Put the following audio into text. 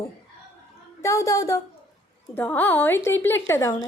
দাও দাও দাও দাও, এই তো এই প্লেটটা দাও না।